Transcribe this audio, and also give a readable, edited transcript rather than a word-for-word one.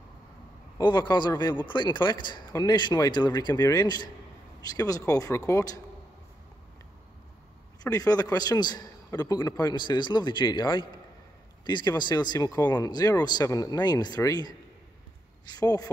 All of our cars are available click and collect, or nationwide delivery can be arranged. Just give us a call for a quote. For any further questions or to book an appointment to see this lovely GTI, please give our sales team a call on 0793 44.